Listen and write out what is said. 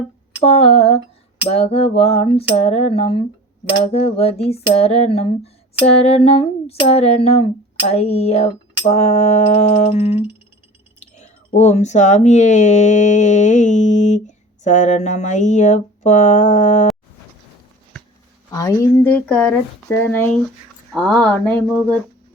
ஐயப்பா. பகவான் சரணம், பகவதி சரணம், சரணம் சரணம் ஐயப்பா. ஓம் சாமியே சரணம் ஐயப்பா. ஐந்து கரத்தனை ஆனை முகத்.